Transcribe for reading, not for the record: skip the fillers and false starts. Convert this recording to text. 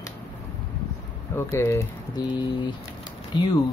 Okay, the tube.